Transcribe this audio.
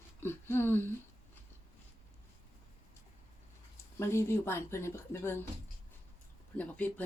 มารีวิวบ้านเพิ่นให้ไปเบิ่ง เพิ่นน่ะบักพริกเพิ่น